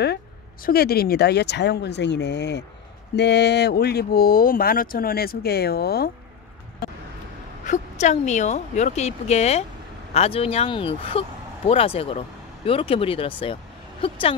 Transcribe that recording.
소개해드립니다. 얘 자연군생이네. 네, 올리브 15,000원에 소개해요. 흑장미요. 요렇게 이쁘게 아주 그냥 흑 보라색으로 요렇게 물이 들었어요. 흑장.